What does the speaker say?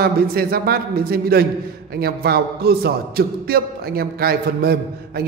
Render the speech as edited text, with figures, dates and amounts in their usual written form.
Bến xe Giáp Bát, bến xe Mỹ Đình, anh em vào cơ sở trực tiếp, anh em cài phần mềm, anh.